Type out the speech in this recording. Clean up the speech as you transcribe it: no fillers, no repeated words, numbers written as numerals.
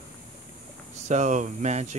So, magic.